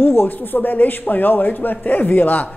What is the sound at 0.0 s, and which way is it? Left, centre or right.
A man's voice, left.